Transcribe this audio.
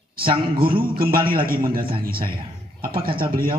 Sang guru kembali lagi mendatangi saya. Apa kata beliau?